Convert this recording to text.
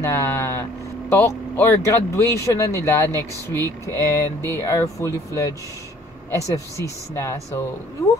Na talk or graduation na nila next week and they are fully fledged SFCs na. So,